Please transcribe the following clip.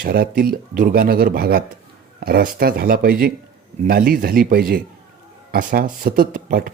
शहरातील दुर्गानगर भागात रस्ता झाला पाहिजे, नाली झाली पाहिजे असा सतत पाठ.